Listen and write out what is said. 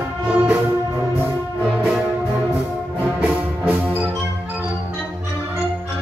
(no speech)